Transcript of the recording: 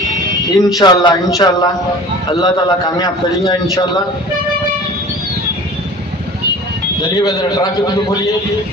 इंशाअल्लाह इंशाअल्लाह अल्लाह ताला कामयाब करेंगे इंशाअल्लाह। चलिए भाई, जरा ट्रैफिक को खोलिए।